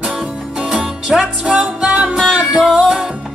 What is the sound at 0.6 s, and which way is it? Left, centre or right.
Music, centre.